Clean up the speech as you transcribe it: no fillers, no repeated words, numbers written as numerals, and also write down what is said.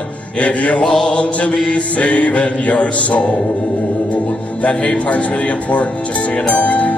If you want to be saving your soul. That hey part's really important, just so you know.